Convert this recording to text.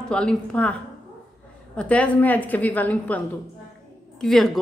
A limpar. Até as médicas vivem limpando. Que vergonha.